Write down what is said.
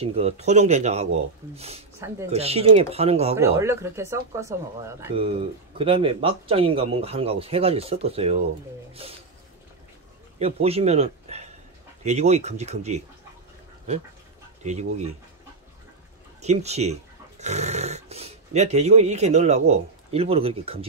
그 토종된장하고 산된장. 그 시중에 파는 거하고 그래, 원래 그렇게 섞어서 먹어요. 그 다음에 막장인가 뭔가 하는 거하고 세 가지를 섞었어요. 네. 여기 보시면은 돼지고기 큼직큼직, 응? 돼지고기, 김치. 내가 돼지고기 이렇게 넣으려고 일부러 그렇게 큼직.